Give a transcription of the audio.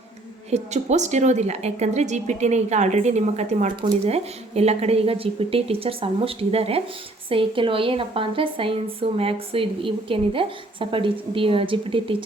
ಹೆಚ್ಚು ಪೋಸ್ಟ್ ಇರೋದಿಲ್ಲ. ಯಾಕಂದರೆ ಜಿಪಿಟಿನೇ ಈಗ ಆಲ್ರೆಡಿ ನೇಮಕಾತಿ ಮಾಡ್ಕೊಂಡಿದೆ. ಎಲ್ಲ ಕಡೆ ಈಗ GPT teachers almost ಇದ್ದಾರೆ. ಸೊ ಕೆಲವು ಏನಪ್ಪ ಅಂದರೆ ಸೈನ್ಸು, ಮ್ಯಾಥ್ಸು ಇದು ಇವಕ್ಕೇನಿದೆ ಸ್ವಲ್ಪ GPT teacher.